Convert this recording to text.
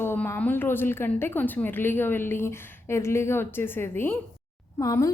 మామూలు రోజుల కంటే కొంచెం ఎర్లీగా వెళ్ళి ఎర్లీగా వచ్చేసేది. మామూలు.